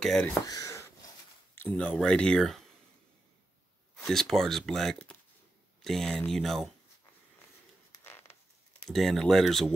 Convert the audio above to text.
At it, you know, right here, this part is black, then, you know, then the letters are